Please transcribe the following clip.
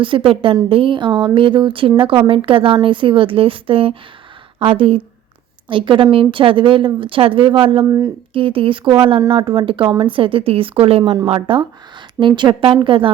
చూసి పెట్టండి. మీరు చిన్న కామెంట్ కదా అనేసి వదిలేస్తే అది ఇక్కడ మేము చదివే చదివే వాళ్ళకి తీసుకోవాలన్న అటువంటి కామెంట్స్ అయితే తీసుకోలేమన్నమాట. నేను చెప్పాను కదా.